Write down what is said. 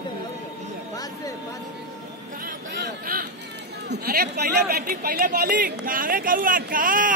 अरे पहले बैटिंग पहले बॉलिंग गावे का हुआ का।